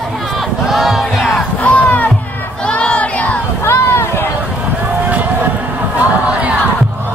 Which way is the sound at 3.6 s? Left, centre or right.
Left.